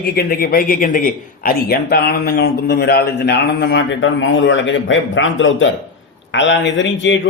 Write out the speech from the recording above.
కిందకి పైకి కిందకి, అది ఎంత ఆనందంగా ఉంటుందో మీరు ఆలోచించండి. ఆనందం మాట మామూలు వాళ్ళకైతే భయభ్రాంతులు అవుతారు. అలా నిద్రించేటువంటి.